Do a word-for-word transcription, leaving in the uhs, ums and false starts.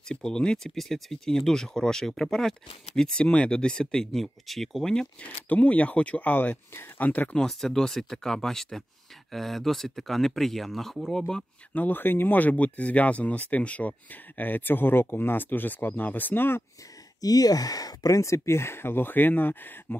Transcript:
Полуниці після цвітіння. Дуже хороший препарат, від семи до десяти днів очікування. Тому я хочу, але антракноз — це досить така, бачите, досить така неприємна хвороба на лохині. Може бути зв'язано з тим, що цього року в нас дуже складна весна. І, в принципі, лохина